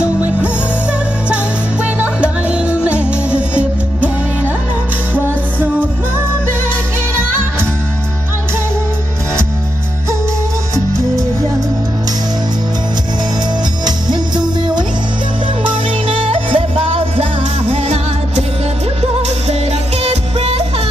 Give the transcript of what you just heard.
My sometimes when I'm lying in bed, just keep getting up. What's so my big I'm feeling a little together. And so I wake up in the morning, it's about time, and I take a deep breath that I get breath.